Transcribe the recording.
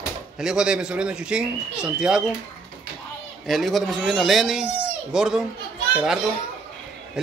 El hijo de mi sobrino Chuchín, Santiago. El hijo de mi sobrina Lenny, Gordo, Gerardo. El